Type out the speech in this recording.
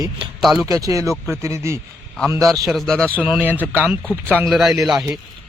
तालुक्याचे लोकप्रतिनिधी आमदार शरददादा सोनवणे यांचं काम खूप चांगलं राहिलेलं आहे.